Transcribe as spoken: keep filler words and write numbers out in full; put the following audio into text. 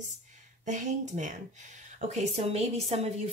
The Hanged Man. Okay, so maybe some of you